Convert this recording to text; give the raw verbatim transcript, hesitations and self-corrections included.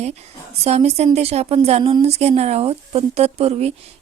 स्वामी संदेश आपण जाणूनच घेणार आहोत, पण तत्पूर्वी.